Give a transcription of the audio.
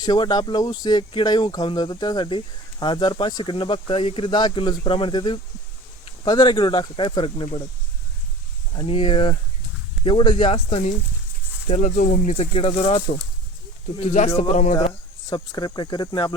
शेवट आपला ऊस एक किडा येऊन खाऊन जातो. त्यासाठी 1500कडनं बघता एकरी 10 किलोचं प्रमाण, ते 15 किलो टाका, काय फरक नाही पडत. आणि एवढं जे असताना त्याला जो हुमणीचा किडा जो राहतो तो जास्त प्रमाणात. सबस्क्राईब काय करत नाही आपला.